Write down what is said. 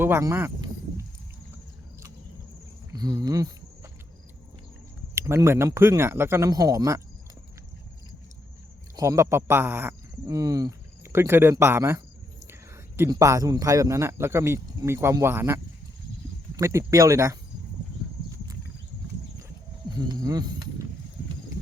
วอร์วังมาก อื้อหือ มันเหมือนน้ำผึ้งอ่ะ แล้วก็น้ำหอมอ่ะ หอมแบบป่าๆอะ เพิ่งเคยเดินป่าไหม กลิ่นป่าสมุนไพรแบบนั้นอ่ะ แล้วก็มีความหวานอ่ะ ไม่ติดเปรี้ยวเลยนะ อื้อหือ